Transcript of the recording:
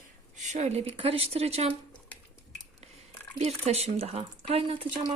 Şöyle bir karıştıracağım. Bir taşım daha kaynatacağım.